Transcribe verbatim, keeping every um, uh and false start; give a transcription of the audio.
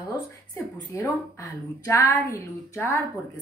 Se pusieron a luchar y luchar porque